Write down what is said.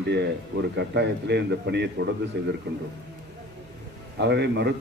ஒரு கட்டாயத்திலே இந்த பணியை தொடர்ந்து செய்திருக்கின்றோம். ஆகவே.